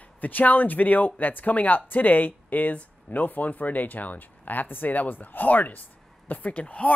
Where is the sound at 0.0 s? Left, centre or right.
Left.